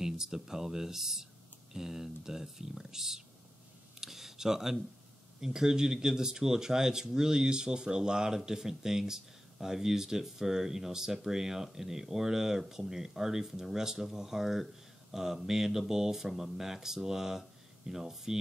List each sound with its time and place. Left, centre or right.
0.0 s speech: centre
4.0 s a sound: centre
5.4 s speech: centre